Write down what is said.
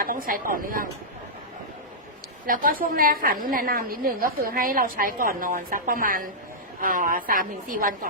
ต้องใช้ต่อเนื่อง แล้วก็ช่วงแรกค่ะนุ่นแนะนำนิดนึงก็คือให้เราใช้ก่อนนอนสักประมาณ3-4 วันก่อน